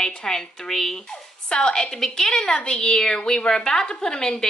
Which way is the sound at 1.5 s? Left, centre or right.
Left.